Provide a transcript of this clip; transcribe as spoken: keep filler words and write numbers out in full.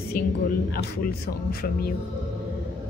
Single, a full song from you.